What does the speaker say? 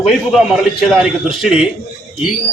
వైపుగా మరలిచ్చేదానికి దృష్టిని ఈ.